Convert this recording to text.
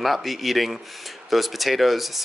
Not be eating those potatoes.